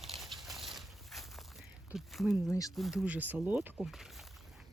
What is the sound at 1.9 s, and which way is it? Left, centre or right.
Speech, centre.